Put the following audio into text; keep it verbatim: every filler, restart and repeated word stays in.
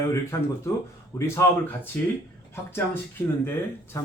이렇게 하는 것도 우리 사업을 같이 확장시키는데 참.